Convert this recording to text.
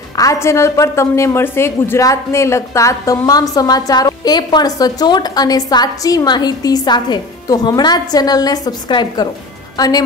આ ચેનલ પર તમને મળશે ગુજરાતને લગતા તમામ સમાચારો, એ પણ સચોટ અને સાચી માહિતી સાથે. તો હમણાં જ ચેનલને સબસ્ક્રાઇબ કરો અને